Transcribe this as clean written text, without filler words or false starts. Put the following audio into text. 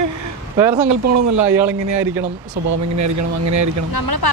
വേറെ സങ്കല്പങ്ങളൊന്നുമില്ല. അയാൾ ഇങ്ങനെ ആയിരിക്കണം, സ്വഭാവം ഇങ്ങനെ ആയിരിക്കണം, അങ്ങനെ ആയിരിക്കണം. നമ്മൾ.